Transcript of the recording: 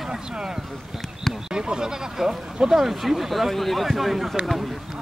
Podałem ci. Podałem.